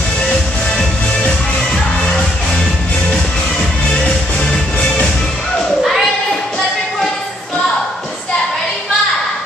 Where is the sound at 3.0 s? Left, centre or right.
Centre.